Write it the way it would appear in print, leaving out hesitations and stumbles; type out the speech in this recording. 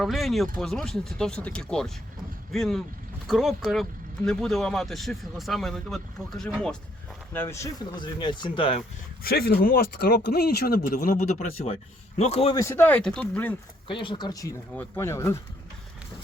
Управлінню, по зручності, то все-таки корч. Він коробка не буде ламати шифінгу, саме, ну, от покажи мост. Навіть шифінгу зрівняти з Сінтаєм. В шифінгу мост, коробка, ну і нічого не буде, воно буде працювати. Ну коли ви сідаєте, тут, блін, звісно, корчина. От, поняли? Тут.